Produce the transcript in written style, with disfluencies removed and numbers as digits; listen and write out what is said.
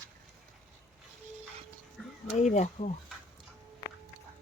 এই দেখো।